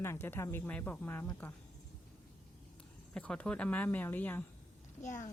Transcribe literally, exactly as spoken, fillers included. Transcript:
หลังจะทำอีกไหมบอกมามาก่อน ไปขอโทษอาม่าแมวหรือยัง ยัง。